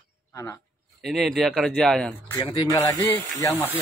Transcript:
Anak. Ini dia kerjanya. Yang tinggal lagi yang masih.